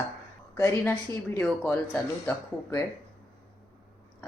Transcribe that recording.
करीनाशी video call चालू होता खूप वेळ.